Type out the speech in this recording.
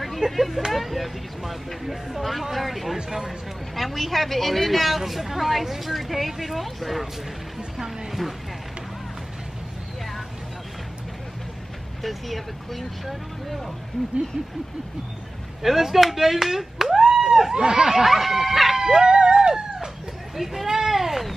Yeah, I think he's mile 30. Mile 30. Oh, he's coming, he's coming. And we have In-N-Out surprise for David also. He's coming. Okay. Yeah. Does he have a clean shirt on? Hey, let's go, David! Woo! Keep it in!